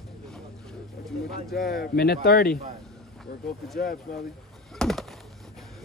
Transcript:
Touch him with the jab. Minute 30. Work off the jab, Smelly.